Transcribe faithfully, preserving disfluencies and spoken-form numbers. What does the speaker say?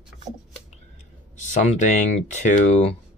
Something to.